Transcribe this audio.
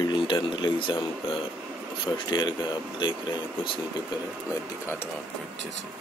Internal exam का first year का आप देख रहे हैं क्वेश्चन पेपर है। मैं दिखाता हूँ आपको अच्छे से।